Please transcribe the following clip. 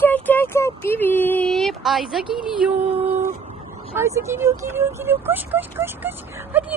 Gel gel gel. Bip bip. Ayza geliyor. Ayza geliyor geliyor geliyor. Koş koş koş koş. Hadi.